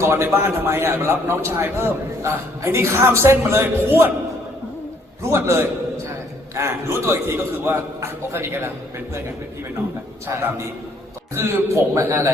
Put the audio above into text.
กรในบ้านทำไมอ่ะมารับน้องชายเพิ่ม อ่ะ ไอ้นี่ข้ามเส้นมาเลยพรวด พรวดเลย ใช่ รู้ตัวอีกทีก็คือว่าอ่ะโอเค สนิทกันแล้ว เป็นเพื่อนกันเป็นพี่เป็นน้องกัน ใช่ ตามนี้ คือผมอะอะไร